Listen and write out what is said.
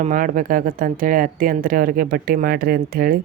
ಮಾಡಬೇಕಾಗತ್ತೆ ಅಂಥೇಳಿ ಅತ್ತಿ ಅಂದ್ರೆ ಅವ್ರಿಗೆ ಬಟ್ಟೆ ಮಾಡಿರಿ ಅಂಥೇಳಿ.